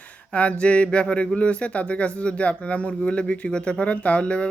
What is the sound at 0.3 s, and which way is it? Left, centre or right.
Speech, left.